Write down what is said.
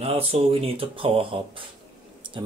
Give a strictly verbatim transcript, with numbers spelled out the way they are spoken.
Also, we need to power up the